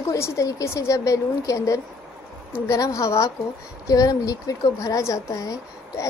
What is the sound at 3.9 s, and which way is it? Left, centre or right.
A woman's voice, left.